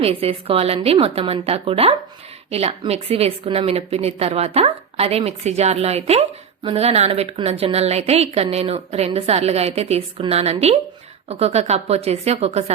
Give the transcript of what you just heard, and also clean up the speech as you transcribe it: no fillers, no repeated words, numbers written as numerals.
వేసేసుకోవాలండి. మొత్తం అంతా కూడా ఇలా మిక్సీ వేసుకున్న మినప్పిండి తర్వాత అదే మిక్సీ జార్లో అయితే ముందుగా నానబెట్టుకున్న జొన్నలను అయితే ఇక్కడ నేను 2 సార్లుగా అయితే తీసుకున్నానండి. ఒక్కొక్క కప్ వచ్చేసి ఒక్కొక్క.